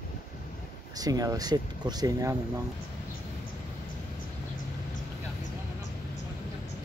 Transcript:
Single seat kursinya memang.